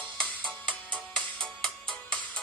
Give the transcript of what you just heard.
(no speech)